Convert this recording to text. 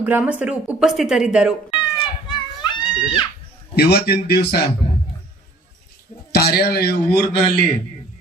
ಗ್ರಾಮಸ್ಥರು ಉಪಸ್ಥಿತರಿದ್ದರು. ಇವತ್ತಿನ ದಿವಸ ತಾರ್ಯಾಲ ಊರಿನಲ್ಲಿ.